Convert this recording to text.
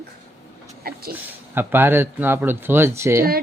આ ભારતનો આપણો ધ્વજ છે.